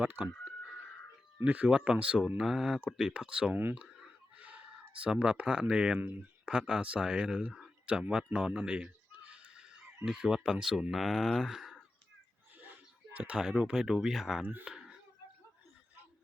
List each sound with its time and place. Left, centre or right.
0.0 s speech: right
1.5 s speech: right
3.5 s speech: right
4.4 s a sound: right
5.0 s speech: centre
6.0 s speech: right
6.5 s speech: centre
8.0 s neigh: centre
10.1 s speech: centre
13.1 s speech: right
14.6 s a sound: centre